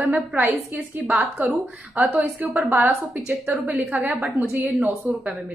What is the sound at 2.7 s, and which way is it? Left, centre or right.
A woman's voice, right.